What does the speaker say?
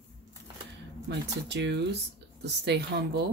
My to-dos to stay humble.